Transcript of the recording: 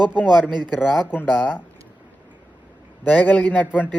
కోపం వారి మీదకి రాకుండా దయగలిగినటువంటి.